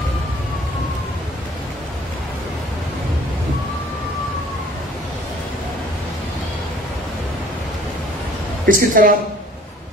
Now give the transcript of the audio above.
इसी तरह।